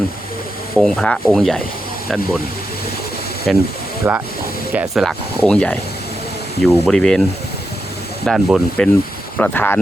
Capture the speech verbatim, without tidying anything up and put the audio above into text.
องค์พระองค์ใหญ่ด้านบน เป็นพระแกะสลักองค์ใหญ่ อยู่บริเวณ ด้านบนเป็นประธาน